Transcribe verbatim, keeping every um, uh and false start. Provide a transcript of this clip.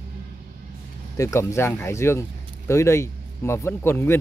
Từ Cẩm Giàng, Hải Dương tới đây mà vẫn còn nguyên.